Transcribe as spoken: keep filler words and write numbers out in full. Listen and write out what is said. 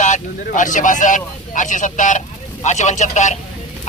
साठ, आठशे बासष्ट, आठशे सत्तर, आठशे पंच्याहत्तर.